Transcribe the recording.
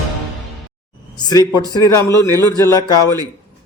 శ్రీ పొట్టి శ్రీరాములు నెల్లూరు జిల్లా కావలి.